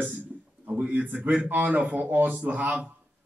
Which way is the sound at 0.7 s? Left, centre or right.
Right.